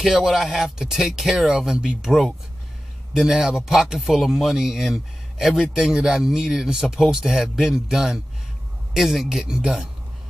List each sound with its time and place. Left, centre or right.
0.0 s a man's voice: centre